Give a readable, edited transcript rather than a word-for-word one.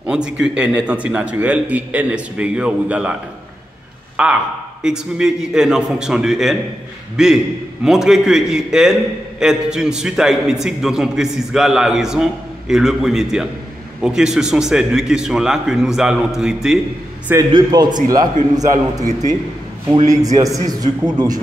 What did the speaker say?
On dit que n est entier naturel et n est supérieur ou égal à 1. A. Exprimer IN en fonction de n. B. Montrer que IN est une suite arithmétique dont on précisera la raison et le premier terme. Ok, ce sont ces deux questions-là que nous allons traiter, ces deux parties-là que nous allons traiter pour l'exercice du cours d'aujourd'hui.